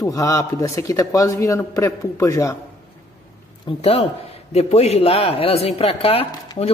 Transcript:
Rápido. Essa aqui tá quase virando pré-pupa já. Então, depois de lá, elas vêm pra cá, onde eu